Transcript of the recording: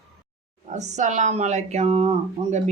அஸ்ஸலாமு அலைக்கும். உங்கள்.